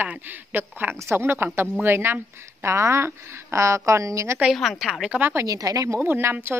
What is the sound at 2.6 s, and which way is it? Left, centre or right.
A woman's voice, right.